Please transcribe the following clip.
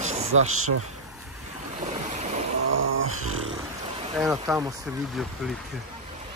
Zašao. Eno tamo se vidi otprilike.